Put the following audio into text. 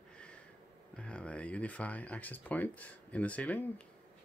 I have a UniFi access point in the ceiling.